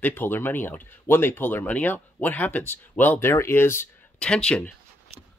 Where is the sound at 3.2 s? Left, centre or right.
Left.